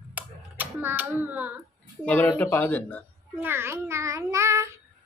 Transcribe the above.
মামা। বাবার একটা পা দেন না। না না না।